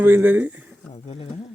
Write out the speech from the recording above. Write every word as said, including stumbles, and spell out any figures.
పోయింది అది. అదేలే.